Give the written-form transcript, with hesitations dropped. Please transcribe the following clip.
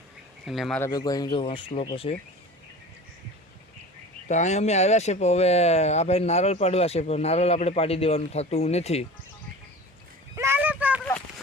અને મારા ભેગો અહીં જો વંશલો પછી તો અહીં અમે આવ્યા છે, પણ હવે આ ભાઈ નારળ પાડવા છે, પણ નારળ આપણે પાડી દેવાનું થતું નથી.